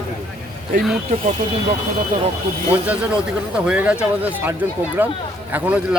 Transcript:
এই মুহূর্তে কতজন রক্তদাতা রক্ত দিয়ে? 50 জন অতিক্রান্ত হয়ে গেছে আমাদের 60 জন প্রোগ্রাম এখনও।